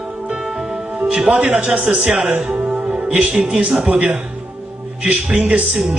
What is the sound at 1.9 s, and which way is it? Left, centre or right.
Speech, right.